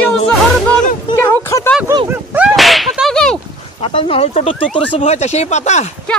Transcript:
زہر باد، کیٛاہ ہو خطا گوٚو؟ کیٛاہ ہو خطا گوٚو؟ ہتہٕ حظ مےٚ حظ ژوٚٹُکھ توٚتُر صُبحٲے، ژےٚ چھے پتہ؟ کیٛاہ؟